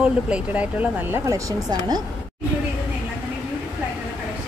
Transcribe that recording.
Gold plated ആയിട്ടുള്ള നല്ല collections ആണ്. ഇൻക്ലൂഡ് ചെയ്തിരുന്ന എല്ലാം തന്നെ ബ്യൂട്ടിഫുൾ ആയിട്ടുള്ള.